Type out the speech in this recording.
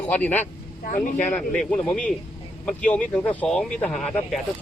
ขอนี่นะมันมีแค่นั้นเลขมันบ่มีมันเกี่ยวมีตั้งแต่2มีแต่5แต่8แต่